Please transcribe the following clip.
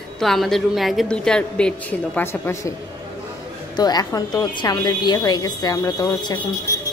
তো আমাদের রুমে আগে দুইটা বেড ছিল পাশাপাশি, তো এখন তো হচ্ছে আমাদের বিয়ে হয়ে গেছে, আমরা তো হচ্ছে এখন।